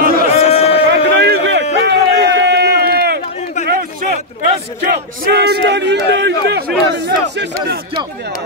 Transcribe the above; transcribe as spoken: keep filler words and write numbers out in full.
Aska, لا لا لا.